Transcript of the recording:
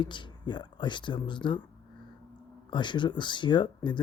Ya açtığımızda aşırı ısıya neden.